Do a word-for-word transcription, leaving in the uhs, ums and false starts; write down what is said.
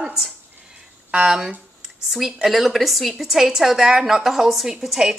Um, sweet, a little bit of sweet potato there, not the whole sweet potato.